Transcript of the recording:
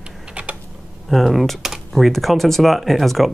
And read the contents of that. It has got